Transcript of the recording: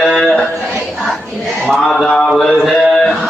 மாதா வருக.